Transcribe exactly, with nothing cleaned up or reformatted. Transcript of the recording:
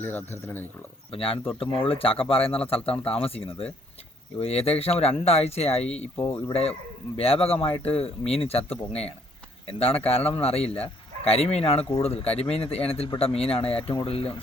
വലിയൊരു അഭ്യർത്ഥനയാണ് എനിക്കുള്ളത്. അപ്പോൾ ഞാൻ തൊട്ട് മുകളിൽ ചാക്കപ്പാറ എന്നുള്ള സ്ഥലത്താണ് താമസിക്കുന്നത്. ഏകദേശം രണ്ടാഴ്ചയായി ഇപ്പോൾ ഇവിടെ വ്യാപകമായിട്ട് മീൻ ചത്ത് പൊങ്ങയാണ്. എന്താണ് കാരണമെന്നറിയില്ല. കരിമീനാണ് കൂടുതൽ, കരിമീൻ ഇനത്തിൽപ്പെട്ട മീനാണ് ഏറ്റവും കൂടുതൽ.